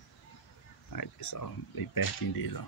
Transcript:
Aí, pessoal, bem pertinho dele, ó.